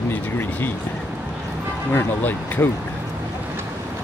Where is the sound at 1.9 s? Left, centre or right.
Left.